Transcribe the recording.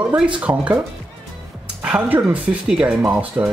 Reece Conca, 150 game milestone.